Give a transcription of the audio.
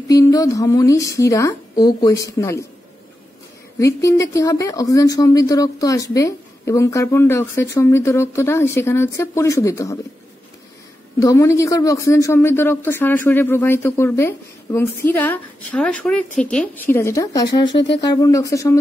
হৃৎপিণ্ড, ধমনী, শিরা ও কৈশিক নালী। হৃৎপিণ্ডে কি হবে? অক্সিজেন সমৃদ্ধ রক্ত আসবে এবং কার্বন ডাই অক্সাইড সমৃদ্ধ রক্তটা সেখানে হচ্ছে পরিশোধিত হবে। ধমনী কি করবে? অক্সিজেন সমৃদ্ধ রক্ত সারা শরীরে প্রবাহিত করবে এবং শিরা সারা শরীর থেকে, শিরা যেটা সারা শরীর থেকে কার্বন ডাই অক্সাইড সমৃদ্ধ।